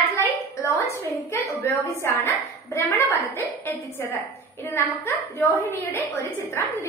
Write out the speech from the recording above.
Satellite launch vehicle ഉപയോഗിച്ചാണ് ഭ്രമണപഥത്തിൽ എത്തിച്ചത്. ഇനി നമുക്ക് രോഹിണിയുടെ ഒരു ചിത്രം.